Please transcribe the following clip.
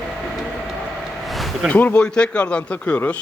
Turboyu tekrardan takıyoruz.